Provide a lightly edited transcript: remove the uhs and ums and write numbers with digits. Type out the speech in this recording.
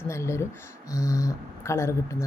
നല്ലൊരു കളർ കിട്ടുന്നത്.